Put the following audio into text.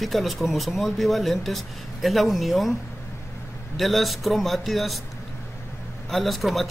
Los cromosomos bivalentes es la unión de las cromátidas a las cromátidas.